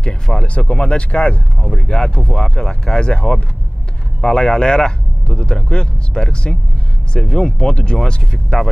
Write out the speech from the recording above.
Quem fala é seu comandante Kaiser. Obrigado por voar pela Kaiser Hobby. Fala galera, tudo tranquilo? Espero que sim. Você viu um ponto de ônibus que estava